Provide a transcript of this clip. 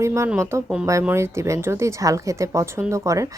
পরিমাণ মতো বোম্বাই মরিচ দিবেন যদি ঝাল খেতে পছন্দ করেন।